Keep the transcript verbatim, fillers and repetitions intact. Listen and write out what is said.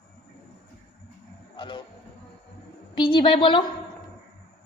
Hello. પીજીભાઈ બોલો.